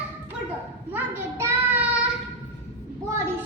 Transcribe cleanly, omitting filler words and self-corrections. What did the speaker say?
Mage da. Body.